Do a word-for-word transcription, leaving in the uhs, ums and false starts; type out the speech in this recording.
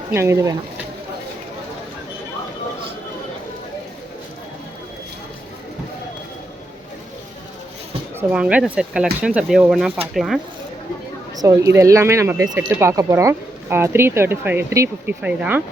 நாங்கள் இது வேணாம். ஸோ வாங்க, இந்த செட் கலெக்ஷன்ஸ் அப்படியே ஒவ்வொன்றா பார்க்கலாம். ஸோ இது எல்லாமே நம்ம அப்படியே செட்டு பார்க்க போகிறோம். Three thirty five, three fifty five தான்.